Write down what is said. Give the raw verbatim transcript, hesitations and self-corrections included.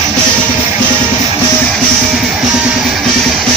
(no speech)